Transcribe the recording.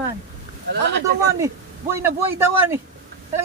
Ano daw eh? Buhay na buhay daw eh.